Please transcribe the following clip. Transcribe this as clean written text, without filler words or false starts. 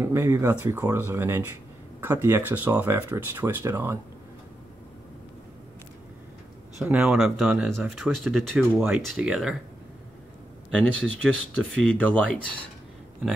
Maybe about 3/4 of an inch. Cut the excess off after it's twisted on. So now what I've done is I've twisted the two whites together, and this is just to feed the lights. And I